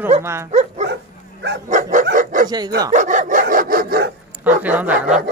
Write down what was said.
怎么卖？1000一个。看黑狼崽子。